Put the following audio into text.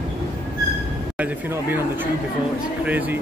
Guys, if you've not been on the tube before, it's crazy.